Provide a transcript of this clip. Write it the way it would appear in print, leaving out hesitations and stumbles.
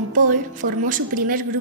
Paul formó su primer grupo.